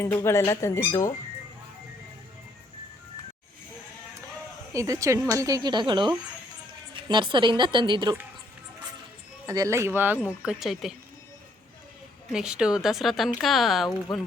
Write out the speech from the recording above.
ಚೆಂಡುಗಳೆಲ್ಲ ತಂದಿದ್ದು. ಇದು ಚೆಂಡು ಮಲ್ಲಿಗೆ ಗಿಡಗಳು ನರ್ಸರಿಯಿಂದ ತಂದಿದ್ರು. ಅದೆಲ್ಲ ಇವಾಗ ಮುಗ್ಗಚ್ಚೈತೆ. ನೆಕ್ಸ್ಟು ದಸರಾ ತನಕ ಹೂ ಬಂದು.